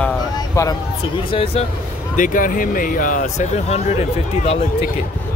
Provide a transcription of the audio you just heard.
Para subirse a esa, they got him a $750 ticket.